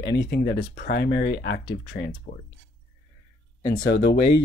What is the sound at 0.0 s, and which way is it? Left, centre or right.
Speech, left.